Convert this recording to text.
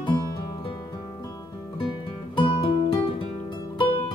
(no speech)